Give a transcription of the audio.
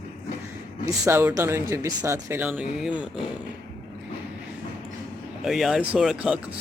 Bir sahurdan önce bir saat falan uyuyayım. Yani sonra kalkıp.